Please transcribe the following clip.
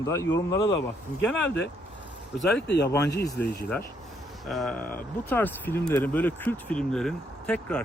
Yorumlara da baktım. Genelde özellikle yabancı izleyiciler bu tarz filmlerin, böyle kült filmlerin tekrar